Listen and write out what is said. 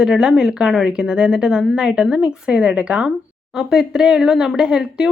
മിൽക്കാണ് ഒഴിക്കുന്നത്. എന്നിട്ട് നന്നായിട്ടൊന്ന് മിക്സ് ചെയ്തെടുക്കാം. അപ്പോൾ ഇത്രയേ ഉള്ളൂ നമ്മുടെ ഹെൽത്തി.